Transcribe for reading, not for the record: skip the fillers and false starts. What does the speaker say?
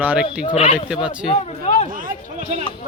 আরেকটি ঘোড়া দেখতে পাচ্ছি।